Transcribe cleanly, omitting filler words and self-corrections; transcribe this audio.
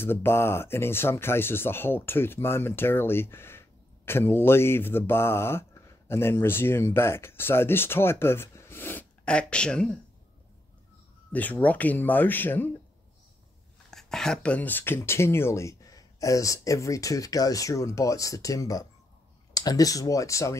The bar, and in some cases the whole tooth momentarily can leave the bar and then resume back. So this type of action, this rocking motion, happens continually as every tooth goes through and bites the timber. And this is why it's so